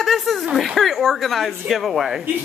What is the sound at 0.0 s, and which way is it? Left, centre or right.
Speech, centre.